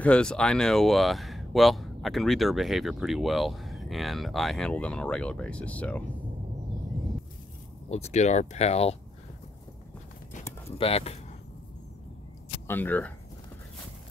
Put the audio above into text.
Because I know, well, I can read their behavior pretty well, and I handle them on a regular basis, so. Let's get our pal back under.